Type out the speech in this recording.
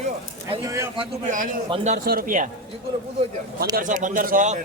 1500 રૂપિયા, 1500, 1500.